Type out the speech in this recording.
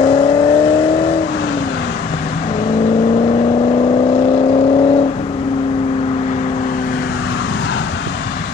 (no speech)